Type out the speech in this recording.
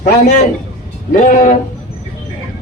కానీ మేము.